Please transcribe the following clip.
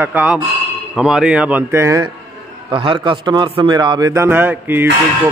काम हमारे यहाँ बनते हैं। तो हर कस्टमर से मेरा आवेदन है कि यूट्यूब को।